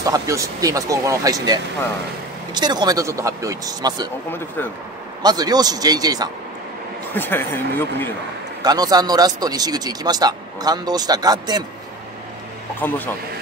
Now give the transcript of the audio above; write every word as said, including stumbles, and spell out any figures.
と発表しています、この配信で。はいはい。来てるコメントちょっと発表します。あ、コメント来てる。まず、漁師ジェイジェイさん。いやいや、よく見るな。ガノさんのラスト西口行きました。感動した。ガッテン。あ、感動したんだ。